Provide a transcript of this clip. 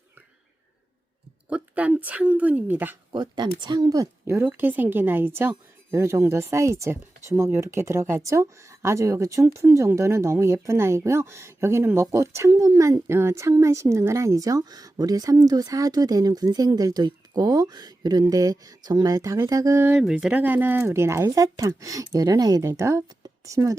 꽃담 창분입니다. 꽃담 창분 요렇게 생긴 아이죠. 요 정도 사이즈 주먹 요렇게 들어가죠. 아주 여기 중품 정도는 너무 예쁜 아이고요. 여기는 뭐 꼭 창만 심는 건 아니죠. 우리 3두 4두 되는 군생들도 있고 요런데 정말 다글다글 물들어가는 우리 알사탕 이런 아이들도 심어.